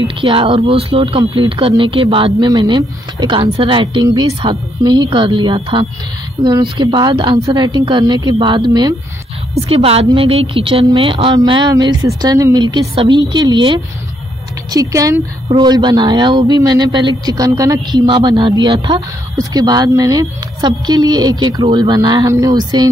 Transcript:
किया और वो स्लॉट कंप्लीट करने के बाद में मैंने एक आंसर राइटिंग भी साथ में ही कर लिया था। उसके बाद आंसर राइटिंग करने के बाद में उसके बाद मैं गई किचन में और मैं और मेरी सिस्टर ने मिलके सभी के लिए चिकन रोल बनाया। वो भी मैंने पहले चिकन का ना कीमा बना दिया था, उसके बाद मैंने सबके लिए एक एक रोल बनाया। हमने उसे।